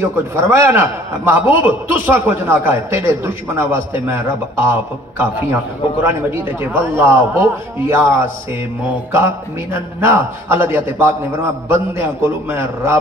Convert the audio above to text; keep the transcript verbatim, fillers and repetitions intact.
कुछ फरमाया ना महबूब तुसा कुछ ना कहे, तेरे दुश्मना वास्ते मैं रब आप काफी हां। वो कुरान मजीद है वल्लाहु यासिमुका मिनन नास, अल्लाह दी ज़ात पाक ने फरमाया बंदियां कोलों मैं रब।